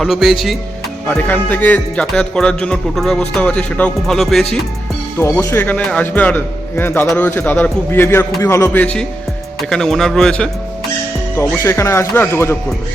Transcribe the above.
ভালো পেয়েছি। আর এখান থেকে যাতায়াত করার জন্য টোটোর ব্যবস্থাও আছে, সেটাও খুব ভালো পেয়েছি। তো অবশ্যই এখানে আসবে। আর এখানে দাদা রয়েছে, দাদার খুব বিহেভিয়ার খুবই ভালো পেয়েছি। এখানে ওনার রয়েছে, তো অবশ্যই এখানে আসবে আর যোগাযোগ করবে।